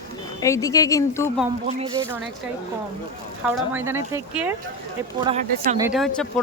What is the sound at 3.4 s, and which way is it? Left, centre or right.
Speech, centre.